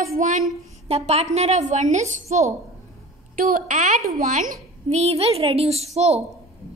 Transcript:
Of 1? The partner of 1 is 4. To add 1, we will reduce 4.